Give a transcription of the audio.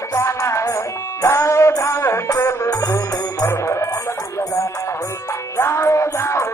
जाना है, गाँव गाँव टोले टोले घर घर अलख जगाना है, गाँव गाँव।